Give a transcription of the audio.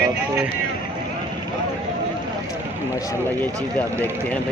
माशाल्लाह ये चीज़ आप देखते हैं।